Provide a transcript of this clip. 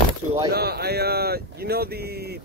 Too light. No, you know the